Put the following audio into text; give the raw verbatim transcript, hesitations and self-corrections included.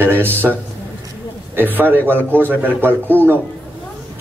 Interessa e fare qualcosa per qualcuno.